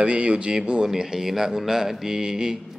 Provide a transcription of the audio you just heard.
Yujibuni hina unadi.